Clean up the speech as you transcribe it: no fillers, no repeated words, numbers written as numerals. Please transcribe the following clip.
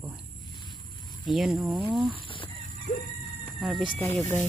Ayun oh. Harvest tayo, guys.